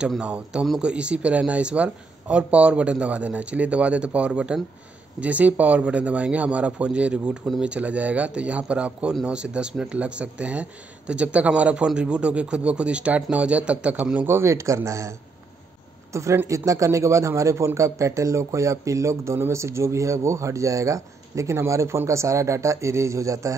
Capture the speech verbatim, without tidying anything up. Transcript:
ना हो, तो हम लोग को इसी पे रहना है इस बार और पावर बटन दबा देना है। चलिए दबा देते पावर बटन। जैसे ही पावर बटन दबाएंगे हमारा फ़ोन जो है रिबूट मोड में चला जाएगा। तो यहाँ पर आपको नौ से दस मिनट लग सकते हैं। तो जब तक हमारा फ़ोन रिबूट होकर खुद ब खुद स्टार्ट ना हो जाए तब तक हम लोग को वेट करना है। तो फ्रेंड इतना करने के बाद हमारे फ़ोन का पैटर्न लॉक हो या पिन लॉक, दोनों में से जो भी है वो हट जाएगा, लेकिन हमारे फ़ोन का सारा डाटा इरेज हो जाता है।